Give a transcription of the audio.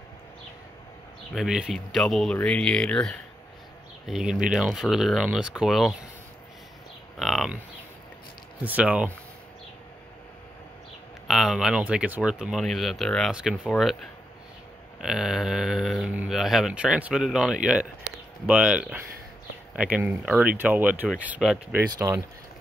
Maybe if you double the radiator, you can be down further on this coil. I don't think it's worth the money that they're asking for it. And I haven't transmitted on it yet, but I can already tell what to expect based on